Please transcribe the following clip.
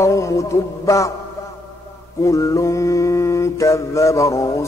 قَوْمُ تُبَّعٍ ۚ كُلٌّ كَذَّبَ.